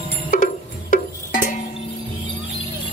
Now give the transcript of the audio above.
(no speech)